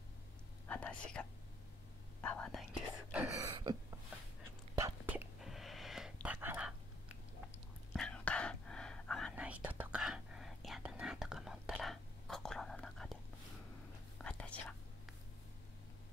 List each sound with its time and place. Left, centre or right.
0.7 s whispering: centre
2.2 s whispering: centre
4.7 s whispering: centre
7.9 s whispering: centre